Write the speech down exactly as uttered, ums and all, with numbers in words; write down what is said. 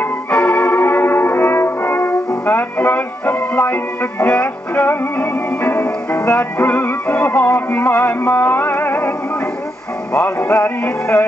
At first a slight suggestion that grew to haunt my mind was that eternal.